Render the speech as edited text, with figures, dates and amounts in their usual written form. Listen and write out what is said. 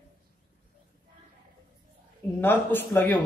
नर पुष्प लगे।